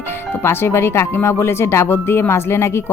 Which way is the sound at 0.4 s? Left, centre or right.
Left.